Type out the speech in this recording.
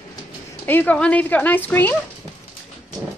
Have you got one? Have you got an ice cream?